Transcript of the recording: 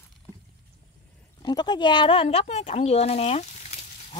Anh có cái dao đó, anh góc cái cọng dừa này nè.